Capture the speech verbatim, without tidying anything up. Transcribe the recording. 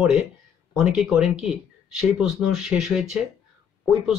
পরে অনেকেই করেন কি, সেই প্রশ্ন শেষ হয়েছে, ওই প্রশ্ন।